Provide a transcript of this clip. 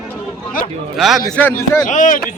হ্যাঁ, দিছেন, দিছেন।